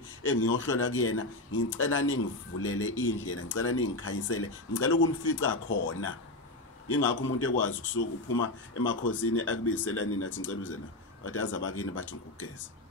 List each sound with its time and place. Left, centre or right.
0.2 s speech: left